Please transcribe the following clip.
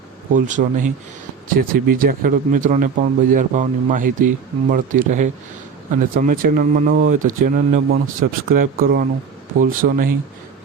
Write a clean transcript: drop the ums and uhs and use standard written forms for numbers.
ભૂલશો નહીં, જેથી બીજા ખેડૂત મિત્રોને પણ બજાર ભાવની માહિતી મળતી રહે. અને તમે ચેનલમાં ન હોય તો ચેનલને પણ સબસ્ક્રાઈબ કરવાનું ભૂલશો નહીં.